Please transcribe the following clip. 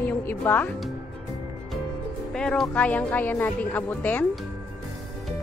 Yung iba. Pero kayang-kaya nating abutin.